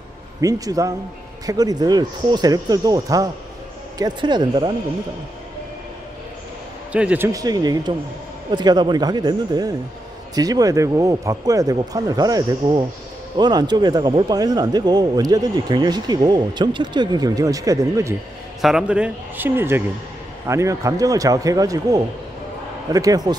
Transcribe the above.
민주당 패거리들, 토 세력들도 다 깨트려야 된다라는 겁니다. 제가 이제 정치적인 얘기를 좀 어떻게 하다 보니까 하게 됐는데, 뒤집어야 되고 바꿔야 되고 판을 갈아야 되고 어느 한쪽에다가 몰빵해서는 안 되고 언제든지 경쟁시키고 정책적인 경쟁을 시켜야 되는 거지. 사람들의 심리적인 아니면 감정을 자극해가지고 이렇게 호소.